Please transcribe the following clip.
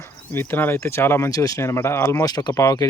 విత్తనాలు అయితే చాలా మంచిగా వచ్చినాయి అనమాట. ఆల్మోస్ట్ ఒక పావు కేజీ.